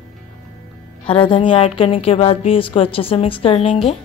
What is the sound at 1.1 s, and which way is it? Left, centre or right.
A woman's voice, centre.